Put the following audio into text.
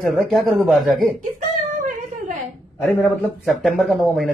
चल रहा है, क्या करोगे बाहर जाके? किसका नवा महीना चल रहा है? अरे मेरा मतलब सितंबर का 9वां महीना।